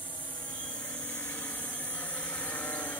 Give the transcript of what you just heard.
(no speech)